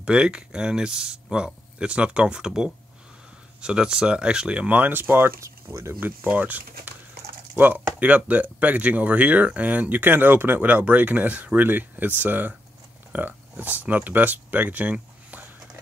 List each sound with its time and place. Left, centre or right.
0.0 s speech: centre
4.7 s speech: right
5.4 s speech: right
5.9 s speech: right